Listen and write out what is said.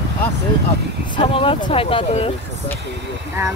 Samovar çaydadır.